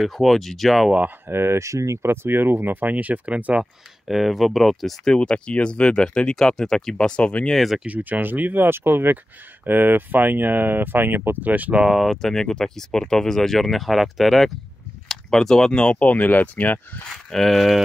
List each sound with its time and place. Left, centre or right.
0.0 s speech: centre
1.2 s speech: right
1.6 s speech: right
2.0 s speech: right
4.1 s speech: centre
5.0 s speech: centre
7.5 s speech: centre
7.8 s speech: right
8.6 s speech: right
11.8 s speech: centre
12.1 s speech: centre; by 17.0 s left
17.1 s speech: centre